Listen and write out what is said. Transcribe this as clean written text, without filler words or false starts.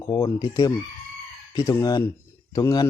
โคนพี่ทึม พี่ถุงเงินถุงเงิน